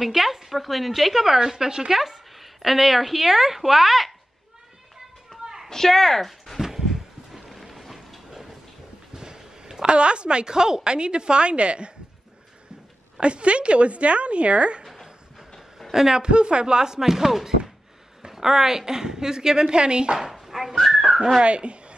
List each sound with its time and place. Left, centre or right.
0.0 s a woman's voice: centre
5.7 s speech: centre
6.6 s a sound: centre
8.3 s a sound: centre
9.1 s a sound: right
9.9 s a woman's voice: right
13.2 s a woman's voice: right
15.9 s a man's voice: centre
16.2 s a woman's voice: right
20.4 s whistling: centre
21.5 s speech: right